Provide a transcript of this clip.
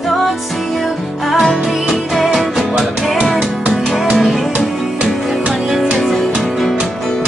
Thoughts of you are leaving.